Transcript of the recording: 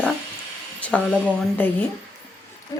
చాలా బాగుంటాయి.